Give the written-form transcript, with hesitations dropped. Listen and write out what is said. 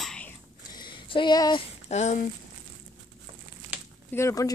So yeah, we got a bunch of